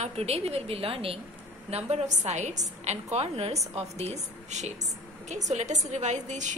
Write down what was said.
Now today we will be learning number of sides and corners of these shapes. Okay, so let us revise these